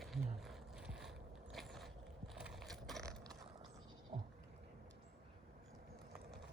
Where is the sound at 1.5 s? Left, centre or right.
Centre.